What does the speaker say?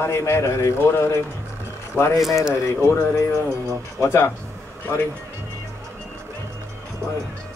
Why they mad at they order they? Why they mad at they order they? One time. Why they? Why?